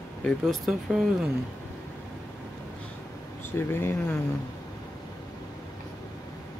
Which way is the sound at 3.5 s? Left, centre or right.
Left.